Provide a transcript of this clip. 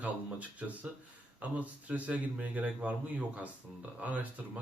Kaldım açıkçası. Ama strese girmeye gerek var mı? Yok aslında. Araştırmak.